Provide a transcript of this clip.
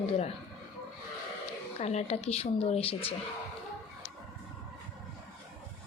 বন্ধুরা, কালারটা কি সুন্দর এসেছে।